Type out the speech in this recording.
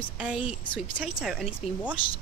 A sweet potato, and it's been washed.